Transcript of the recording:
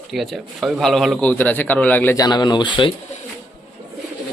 ঠিক আছে, সবই ভালো ভালো কবুতর আছে, কারো লাগলে জানাবেন অবশ্যই।